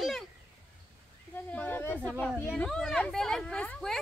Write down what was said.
Para ver si tiene. No, la vela el pescuezo.